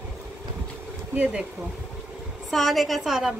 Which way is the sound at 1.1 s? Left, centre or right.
Centre.